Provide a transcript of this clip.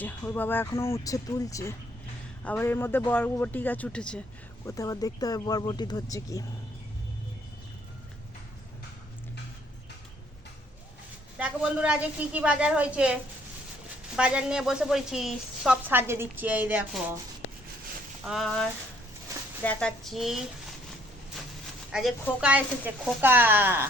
ওর বাবা এখনও উচ্ছে তুলছে, আবার এর মধ্যে বরবটি গাছ উঠেছে, কোথাও আবার দেখতে হবে বরবটি ধরছে কি। দেখো বন্ধুরা, আজকে কি কি বাজার হয়েছে, বাজার নিয়ে বসে পড়েছি, সব সাজিয়ে দিচ্ছি। এই দেখো, আর দেখাচ্ছি আজকে খোকা এসেছে, খোকা।